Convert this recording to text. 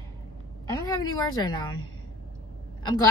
I don't have any words right now. I'm glad.